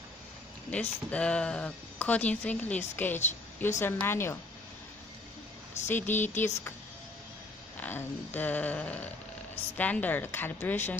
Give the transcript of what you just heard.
This is the coating thickness gauge user manual, CD disc, and the standard calibration.